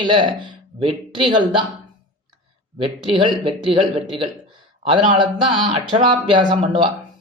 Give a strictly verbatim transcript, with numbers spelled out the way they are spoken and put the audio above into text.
வெற்றிகள் தான், வெற்றிகள் வெற்றிகள் வெற்றிகள். அதனால தான் அக்ஷராபியாசம் பண்ணுவா.